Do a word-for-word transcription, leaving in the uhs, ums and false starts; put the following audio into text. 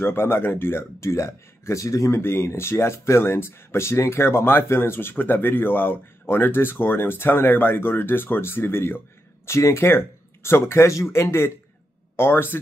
Up. I'm not gonna do that, do that because she's a human being and she has feelings, but she didn't care about my feelings when she put that video out on her Discord and was telling everybody to go to her Discord to see the video. She didn't care. So because you ended our